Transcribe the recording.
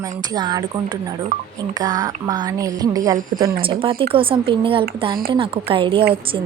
మంచిగా ఆడుకుంటున్నాడు. ఇంకా మా అనిల్ పిండి కలుపుతున్నాడు. చపాతీ కోసం పిండి కలుపుతా అంటే నాకు ఒక ఐడియా వచ్చింది.